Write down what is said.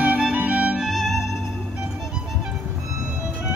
(no speech)